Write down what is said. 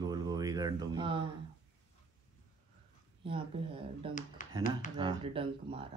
गोल गोभी कर दूंगी। हाँ, यहाँ पे है डंक, है ना? रेड डंक मारा।